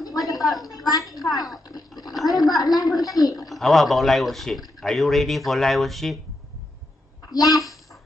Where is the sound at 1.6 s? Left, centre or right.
Left.